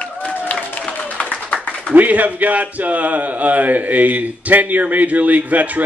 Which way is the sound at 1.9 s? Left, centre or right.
Right.